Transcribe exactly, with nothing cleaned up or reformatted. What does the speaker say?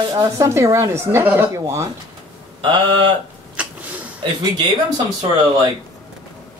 Uh, something around his neck if you want. Uh, if we gave him some sort of like.